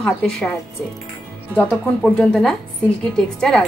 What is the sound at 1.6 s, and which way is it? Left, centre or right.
A woman's voice, centre.